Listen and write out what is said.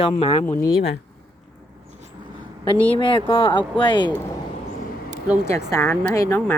อมหมาหมู่นี้ป่ะ วันนี้แม่ก็เอากล้วย ลงจากศาลมาให้น้องหมา